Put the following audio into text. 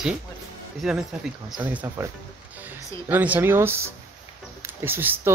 ¿Sí? Ese también está rico, saben que está fuerte. Sí, bueno, mis amigos, eso es todo.